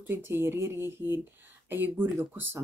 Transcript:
Intay yaryar yihiin ayay guriga ku.